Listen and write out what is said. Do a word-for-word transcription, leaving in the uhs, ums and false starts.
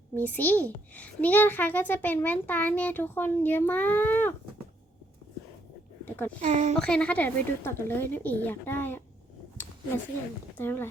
มีสินี่ก็นะคะก็จะเป็นแว่นตาเนี่ยทุกคนเยอะมาก เดี๋ยวก่อน โอเคนะคะ เดี๋ยวไปดูต่อกันเลยน้ำอีอยากได้อะ อะไรสักอย่างแต่ไม่เป็นไร